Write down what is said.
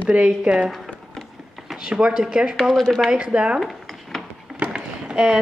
Breken zwarte kerstballen erbij gedaan. En